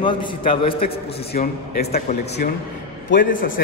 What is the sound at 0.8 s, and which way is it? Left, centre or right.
A man's voice, left.